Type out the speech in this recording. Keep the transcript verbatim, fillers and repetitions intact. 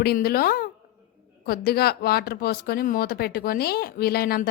ఇప్పుడు ఇందులో కొద్దిగా వాటర్ పోసుకొని మూత పెట్టుకొని వీలైనంత.